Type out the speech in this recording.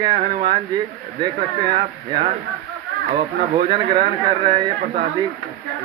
हनुमान जी देख सकते हैं आप यहाँ अब अपना भोजन ग्रहण कर रहे हैं। ये प्रसादी।